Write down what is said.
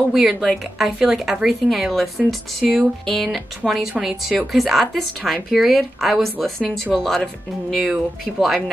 Weird, like I feel like everything I listened to in 2022, because at this time period I was listening to a lot of new people I've